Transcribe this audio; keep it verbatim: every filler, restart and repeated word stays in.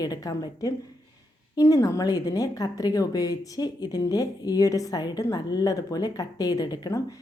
എടുക്കാൻ പറ്റും. ഇനി നമ്മൾ ഇതിനെ കത്രിക ഉപയോഗിച്ച് ഇതിന്റെ ഈ ഒരു സൈഡ് നല്ലതുപോലെ കട്ട് ചെയ്തെടുക്കണം.